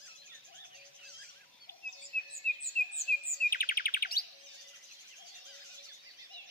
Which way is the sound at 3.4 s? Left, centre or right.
Left.